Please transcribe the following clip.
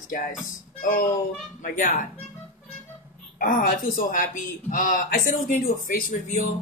Guys. Oh my god. Oh, I feel so happy. I said I was gonna do a face reveal.